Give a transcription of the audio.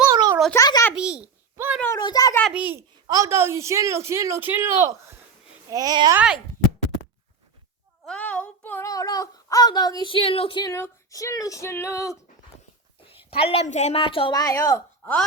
뽀로로 자자비, 뽀로로 자자비, 엉덩이 실룩 실룩 실룩. 에이, 뽀로로 엉덩이 실룩 실룩 실룩 실룩. 발냄새 맡아봐요.